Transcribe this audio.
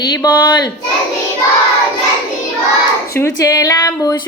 બોલ. શું છે લાંબુ?